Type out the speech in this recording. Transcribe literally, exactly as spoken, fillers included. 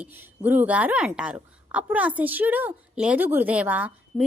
గురువుగారు అంటారు. అప్పుడు ఆ శిష్యుడు, లేదు గురుదేవా,